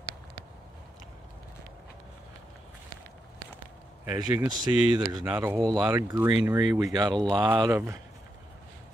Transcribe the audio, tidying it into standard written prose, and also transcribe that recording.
As you can see, there's not a whole lot of greenery. We got a lot of